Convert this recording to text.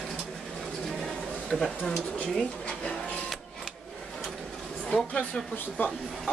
Go back down to G. Go closer, push the button.